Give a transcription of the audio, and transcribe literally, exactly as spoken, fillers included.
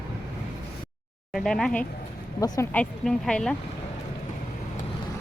Garden आहे बसून ice cream खायला.